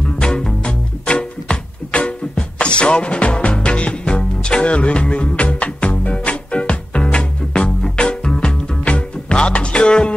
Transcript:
Someone keep telling me that you're